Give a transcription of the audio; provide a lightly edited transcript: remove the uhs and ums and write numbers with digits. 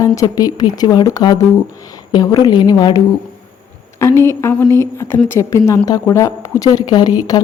అని చెప్పి పిచ్చివాడు కాదు, ఎవరు లేనివాడు అని అవని అతను చెప్పిందంతా కూడా పూజారి గారి.